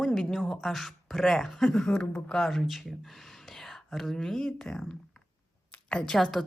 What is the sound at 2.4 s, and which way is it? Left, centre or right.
Speech, centre.